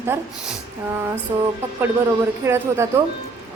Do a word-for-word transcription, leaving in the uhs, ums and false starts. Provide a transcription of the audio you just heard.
तर सो पक्कडबरोबर खेळत होता तो.